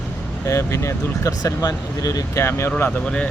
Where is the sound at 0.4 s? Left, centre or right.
Left.